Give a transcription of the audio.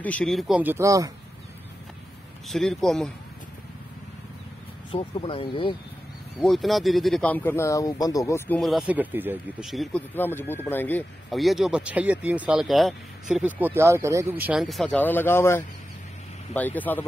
शरीर को हम जितना शरीर को हम सॉफ्ट बनाएंगे वो इतना धीरे धीरे काम करना है वो बंद होगा, उसकी उम्र वैसे घटती जाएगी। तो शरीर को जितना मजबूत बनाएंगे। अब ये जो बच्चा ये 3 साल का है, सिर्फ इसको तैयार करें क्योंकि शैन के साथ ज़्यादा लगा हुआ है, भाई के साथ।